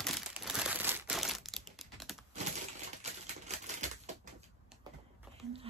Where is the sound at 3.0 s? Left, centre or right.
Centre.